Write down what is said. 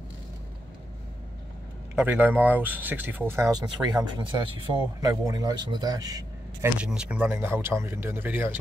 Lovely low miles, 64,334, no warning lights on the dash. Engine's been running the whole time we've been doing the video. It's